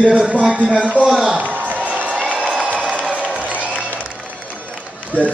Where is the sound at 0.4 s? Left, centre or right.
Right.